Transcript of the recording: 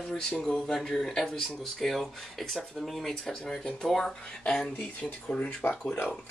Every single Avenger in every single scale, except for the Minimates Captain America and Thor, and the 3 3/4 inch Black Widow.